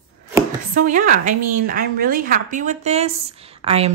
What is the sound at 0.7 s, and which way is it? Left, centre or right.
A woman's voice, right.